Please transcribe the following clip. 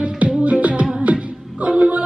Pude dar. Como